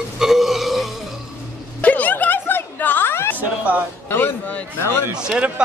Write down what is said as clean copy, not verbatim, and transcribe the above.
Can you guys not? Certified. Melon. Melon. Certified.